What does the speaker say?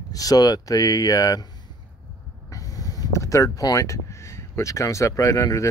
So that the third point, which comes up right under